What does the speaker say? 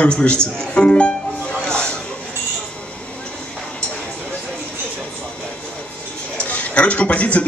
Услышите. Короче, композиция.